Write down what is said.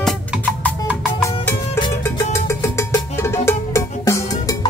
(no speech)